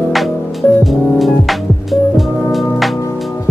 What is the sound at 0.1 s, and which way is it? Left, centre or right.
Music, centre.